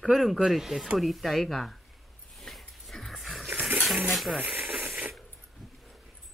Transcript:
걸음 걸을 때 소리 있다 아이가. 삭삭 날 것 같아.